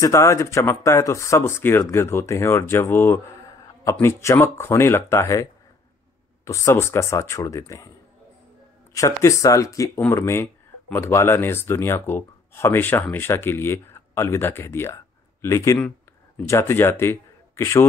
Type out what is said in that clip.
सितारा जब चमकता है तो सब उसके इर्द गिर्द होते हैं और जब वो अपनी चमक खोने लगता है तो सब उसका साथ छोड़ देते हैं। 36 साल की उम्र में मधुबाला ने इस दुनिया को हमेशा हमेशा के लिए अलविदा कह दिया, लेकिन जाते जाते किशोर।